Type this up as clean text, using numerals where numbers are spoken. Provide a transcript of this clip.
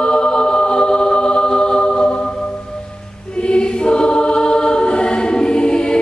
Before the